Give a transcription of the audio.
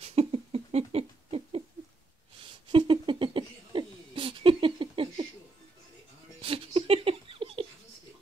Behold, assured by the RSPCA. Have a think.